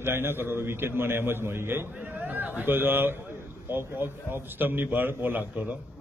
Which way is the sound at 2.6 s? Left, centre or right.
Right.